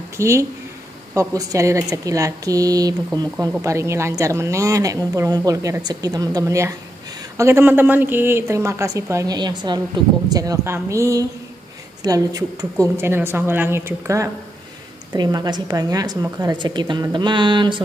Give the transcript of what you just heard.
Lagi fokus cari rezeki lagi, muga-muga engko paringi lancar meneh nek ngumpul-ngumpul ke rezeki, teman-teman ya. Oke teman-teman, iki terima kasih banyak yang selalu dukung channel kami, selalu dukung channel Songgo Langit juga. Terima kasih banyak, semoga rezeki teman-teman.